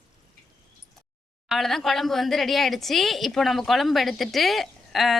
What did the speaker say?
அவ்வளோதான், குழம்பு வந்து ரெடி ஆகிடுச்சு. இப்போ நம்ம குழம்பு எடுத்துட்டு.